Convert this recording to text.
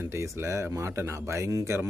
டேஸில் மாட்டை நான் பயங்கரமாக.